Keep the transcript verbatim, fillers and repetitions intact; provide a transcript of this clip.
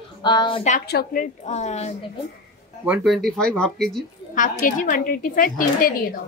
Dark chocolate দেবেন। One twenty five half KG. Half KG one twenty five, তিনটে দিয়ে দাও।